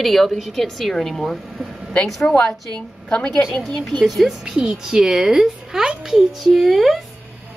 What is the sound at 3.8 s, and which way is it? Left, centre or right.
A woman's voice, centre.